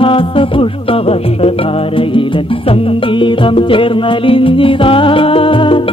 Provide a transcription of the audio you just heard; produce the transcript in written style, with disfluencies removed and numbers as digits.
പുഷ്പവർഷധാരയിലൻ സംഗീതം ചേർന്നലിഞ്ഞിതാ.